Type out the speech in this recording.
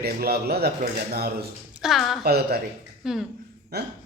వ్లాగ్లో అది అప్లోడ్ చేద్దాం ఆ రోజు 10వ తారీఖు. ఆ?